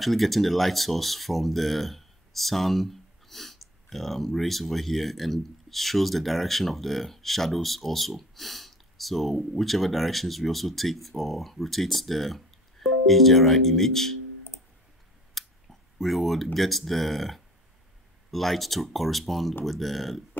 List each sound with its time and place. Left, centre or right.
0.0 s speech: centre
15.4 s scissors: centre
16.0 s speech: centre